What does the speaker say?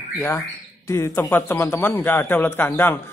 Ya, di tempat teman-teman nggak ada ulat kandang.